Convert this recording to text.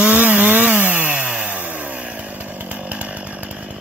(no speech)